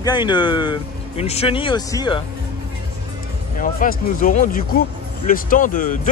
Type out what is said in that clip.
Bien une chenille aussi. Et en face, nous aurons du coup le stand de